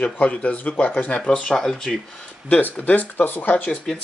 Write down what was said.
Obchodzi, to jest zwykła jakaś najprostsza LG. Dysk. Dysk to, słuchajcie, jest 500.